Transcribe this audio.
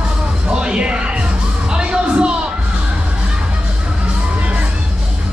Oh yeah! Allez, comme ça!